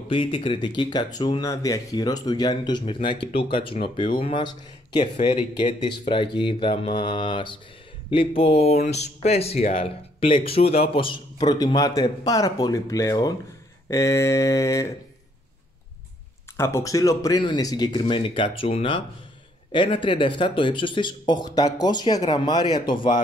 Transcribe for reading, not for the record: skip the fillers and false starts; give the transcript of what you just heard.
Τη κρητική κατσούνα διαχειρός του Γιάννη του Σμυρνάκη του κατσουνοποιού μας και φέρει και τη σφραγίδα μας. Λοιπόν, special, πλεξούδα όπως προτιμάτε πάρα πολύ πλέον. Από ξύλο πρίνου είναι η συγκεκριμένη κατσούνα. 1,37 το ύψος της, 800 γραμμάρια το βάρος.